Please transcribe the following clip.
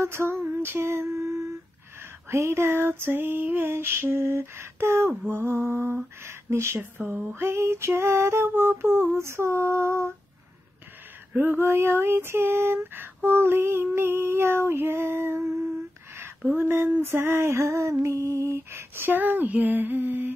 从前，回到最原始的我，你是否会觉得我不错？如果有一天我离你遥远，不能再和你相约。